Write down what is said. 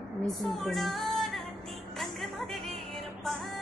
Making promo.